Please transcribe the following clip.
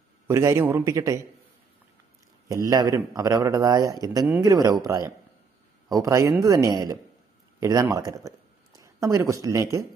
ഒരു കാര്യം ഓർമ്മിപ്പിക്കട്ടെ, എല്ലാവരും അവരവരുടേതായ എന്തെങ്കിലും ഒരു അഭിപ്രായം എന്ത് തന്നെയായാലും എഴുതാൻ മറക്കരുത്. നമുക്കിനി ക്വസ്റ്റ്യനിലേക്ക്.